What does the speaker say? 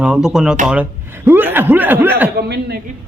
ทุกคนเราต่อเลย คอมเมนต์ในคลิป